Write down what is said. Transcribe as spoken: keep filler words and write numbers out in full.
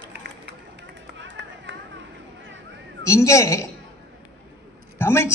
இங்கே தமிழ்.